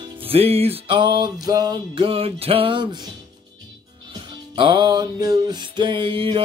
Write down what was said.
These are the good times, our new state.